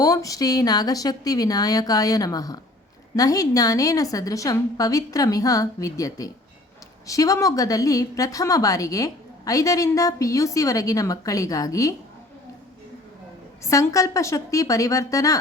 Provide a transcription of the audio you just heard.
ಓಂ ಶ್ರೀ ನಾಗಶಕ್ತಿ ವಿನಾಯಕಾಯ ನಮಃ. ನಹಿ ಜ್ಞಾನೇನ ಸದೃಶಂ ಪವಿತ್ರಮಿಹ ವಿದ್ಯತೆ. ಶಿವಮೊಗ್ಗದಲ್ಲಿ ಪ್ರಥಮ ಬಾರಿಗೆ 5ರಿಂದ PUCವರೆಗಿನ ಮಕ್ಕಳಿಗಾಗಿ ಸಂಕಲ್ಪ ಶಕ್ತಿ ಪರಿವರ್ತನಾ.